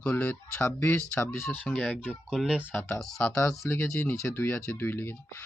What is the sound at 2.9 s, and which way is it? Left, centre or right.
Speech, left.